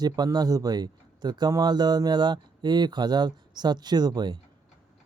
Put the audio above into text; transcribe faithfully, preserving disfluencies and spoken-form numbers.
पन्नास रुपये, तर कमाल दर मिळाला एक हजार सातशे रुपये.